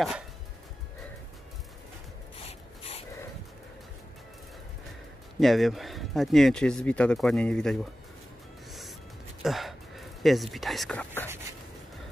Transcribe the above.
Nie wiem, nawet nie wiem, czy jest zbita, dokładnie nie widać, bo jest zbita, jest kropka.